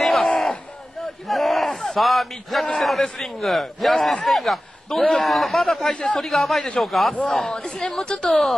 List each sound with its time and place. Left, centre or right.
0.0 s crowd: centre
1.2 s a man's voice: centre
8.0 s a woman's voice: left
8.3 s speech: centre